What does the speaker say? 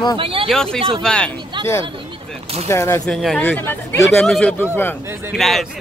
Yo soy su fan. Cierto. Muchas gracias, ñaño. Yo también soy tu fan. Gracias.